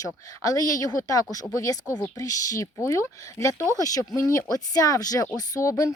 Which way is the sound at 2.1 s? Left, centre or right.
Left.